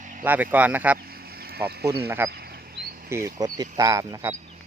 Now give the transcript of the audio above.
ลาไปก่อนนะครับ ขอบคุณนะครับ ที่กดติดตามนะครับ